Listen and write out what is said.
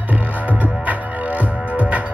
(no speech)